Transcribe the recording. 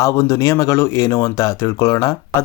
ಆ ಒಂದು ನಿಯಮಗಳು ಏನು ಅಂತ ತಿಳ್ಕೊಳ್ಳೋಣ.